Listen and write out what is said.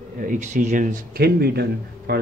Excisions can be done for.